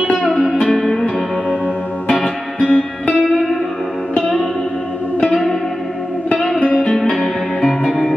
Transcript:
(no speech)